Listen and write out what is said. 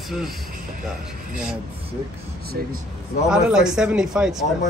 Gosh, I think I had six. Six. Out of like 70 fights. All my